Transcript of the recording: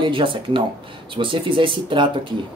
De Jacek. Não. Se você fizer esse trato aqui,